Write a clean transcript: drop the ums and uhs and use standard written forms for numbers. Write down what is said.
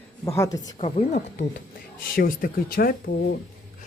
Багато цікавинок тут. Ще ось такий чай по.